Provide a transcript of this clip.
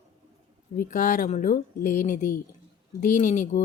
వికారములు లేనిది. దీనిని.